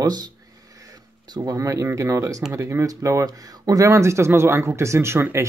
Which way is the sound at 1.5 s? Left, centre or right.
Right.